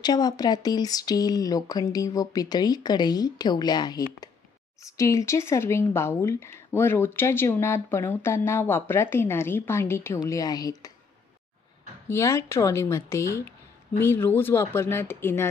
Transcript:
च्या वापरातील स्टील, लोखंडी व पितळी कढई ठेवल्या आहेत. स्टीलचे सर्विंग बाउल व रोजच्या जेवणात बनवताना वापरात येणारी भांडी ठेवली आहेत. या ट्रॉलीमध्ये मी रोज वापरण्यात येणारे.